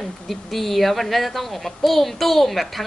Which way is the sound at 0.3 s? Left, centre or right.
Centre.